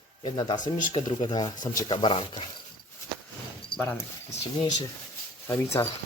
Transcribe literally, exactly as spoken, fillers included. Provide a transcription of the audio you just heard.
Jedna da samiczkę, druga da samczyka, baranka. Baranek jest ciemniejszy, samica.